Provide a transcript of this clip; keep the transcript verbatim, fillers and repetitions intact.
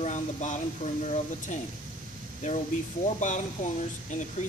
Around the bottom perimeter of the tank. There will be four bottom corners and the crease.